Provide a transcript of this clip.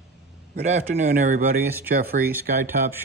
Good afternoon, everybody. It's Jeffrey, Skytop